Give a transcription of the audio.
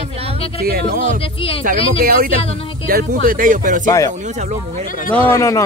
Sí, no, sabemos que ahorita ya el punto es de ellos, pero sí, en la unión se habló mujeres. No.